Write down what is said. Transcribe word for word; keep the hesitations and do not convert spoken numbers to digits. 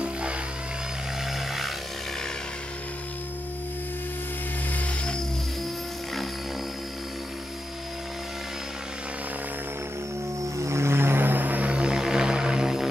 (no speech)